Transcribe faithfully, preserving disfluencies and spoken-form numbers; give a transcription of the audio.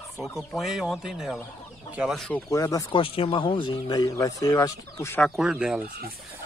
Foi o que eu ponhei ontem nela. O que ela chocou é das costinhas marronzinhas, né? Vai ser, eu acho que puxar a cor dela, assim.